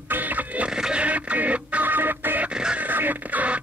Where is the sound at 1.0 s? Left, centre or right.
Right.